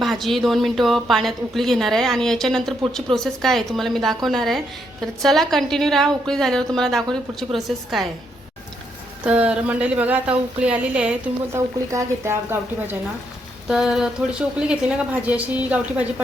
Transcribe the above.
भाजी 2 मिनटं पाण्यात उकळी घेणार आहे आणि याच्यानंतर पुढची प्रोसेस काय आहे तुम्हाला मी दाखवणार आहे. तर चला, कंटिन्यू राहा. उकळी झाल्यावर तुम्हाला दाखवते पुढची प्रोसेस काय आहे. तर मंडळी बघा, आता उकळी आलेली आहे. तुम्ही बोलता उकळी का घेता गावठी भाज्यांना? तर थोडीशी उकळी घेतली ना का भाजी अशी गावठी भाजी.